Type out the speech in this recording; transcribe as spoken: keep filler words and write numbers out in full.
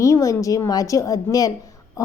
मी म्हणजे माझे अज्ञान.